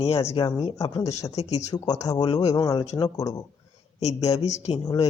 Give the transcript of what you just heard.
নিয়ে আজকে আমি আপনাদের সাথে কিছু কথা বলবো এবং আলোচনা করব। এই ব্যাভিস্টিন হলো।